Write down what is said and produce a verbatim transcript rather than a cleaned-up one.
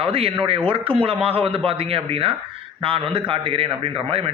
அதாவது என்னுடைய ஒர்க் மூலமாக வந்து பார்த்தீங்க அப்படின்னா நான் வந்து காட்டுகிறேன் அப்படின்ற மாதிரி.